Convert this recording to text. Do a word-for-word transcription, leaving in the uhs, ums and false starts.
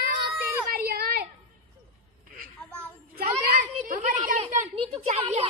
तेरी बारी है। चल बे, हमारे कैप्टन नीतू की बारी है।